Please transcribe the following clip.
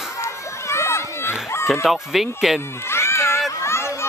Könnt auch winken.